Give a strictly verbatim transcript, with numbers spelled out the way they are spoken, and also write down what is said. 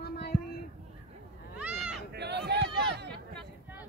Mairi.